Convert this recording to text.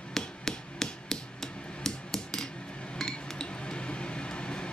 (no speech)